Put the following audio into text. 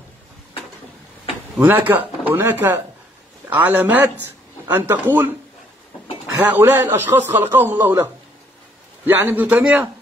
هناك علامات أن تقول هؤلاء الأشخاص خلقهم الله له. يعني ابن تيمية.